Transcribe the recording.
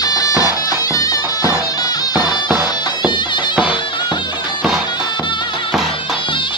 (no speech)